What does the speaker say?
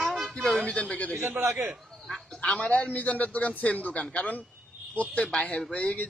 কিভাবে মিজান ভাইকে দেখি? মিজান ভাইয়ের আগে? আমার আর মিজান ভাইয়ের দোকান সেম দোকান, কারণ প্রত্যেক বাইরে এই।